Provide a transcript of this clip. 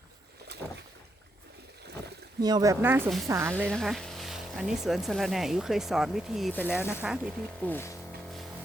เหี่ยวแบบน่าสงสารเลยนะคะ อันนี้สวนสะระแหน่อิ๋วเคยสอนวิธีไปแล้วนะคะ วิธีปลูก